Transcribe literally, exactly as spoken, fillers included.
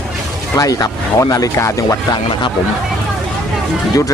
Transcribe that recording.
ใกล้กับหอนาฬิกาจังหวัดตรังนะครับผม ยุทธ